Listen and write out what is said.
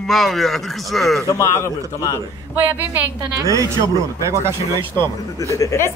Mal, viado. Toma água, Bruno, toma água. Foi a pimenta, né? Leite, ô Bruno. Pega uma caixinha de leite e toma. Esse